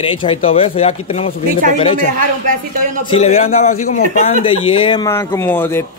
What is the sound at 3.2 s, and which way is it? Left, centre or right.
A man's voice, centre.